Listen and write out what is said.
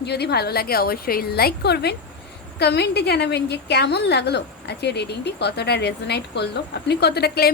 যদি ভালো লাগে অবশ্যই লাইক করবেন, কমেন্টে জানাবেন যে কেমন লাগলো আজকের রিডিংটি, কতটা রেজোনেট করলো, আপনি কতটা ক্লেম।